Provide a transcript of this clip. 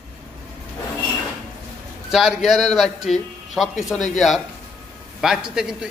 4 গিয়ারের বাইকটি, সব পিছনে গিয়ার। বাইকটিতে কিন্তু